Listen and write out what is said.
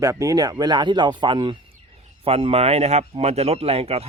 แบบนี้เนี่ยเวลาที่เราฟันไม้นะครับ มันจะลดแรงกระแท